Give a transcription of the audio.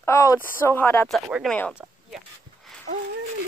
Oh, it's so hot outside. We're gonna go outside. Yeah. Oh, I remember.